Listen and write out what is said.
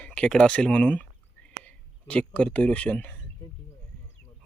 खेकडा असेल म्हणून चेक करतोय रोशन.